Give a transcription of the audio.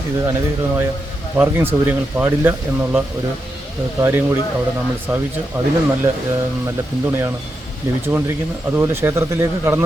ഇത് അനധികൃതമായ പാർക്കിംഗ് സൗകര്യങ്ങൾ പാടില്ല എന്നുള്ള ഒരു കാര്യം കൂടി അവിടെ നമ്മൾ സ്ഥാപിച്ചു. അതിനും നല്ല നല്ല പിന്തുണയാണ് ലഭിച്ചുകൊണ്ടിരിക്കുന്നത്. അതുപോലെ ക്ഷേത്രത്തിലേക്ക് കടന്നു.